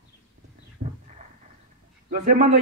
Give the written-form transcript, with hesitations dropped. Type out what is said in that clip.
Los he mandado.